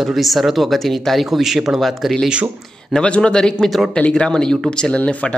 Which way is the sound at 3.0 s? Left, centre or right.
Left.